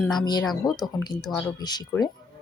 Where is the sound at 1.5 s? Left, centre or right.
Centre.